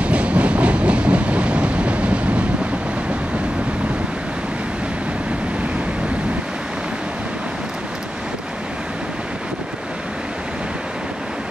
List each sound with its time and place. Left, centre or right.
0.0 s train: right